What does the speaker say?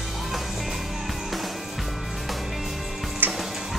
(no speech)